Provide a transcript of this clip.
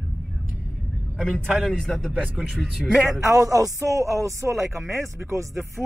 I mean, Thailand is not the best country to Man, I was so like amazed because the food.